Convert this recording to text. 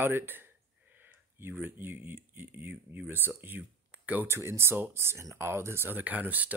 it, you go to insults and all this other kind of stuff.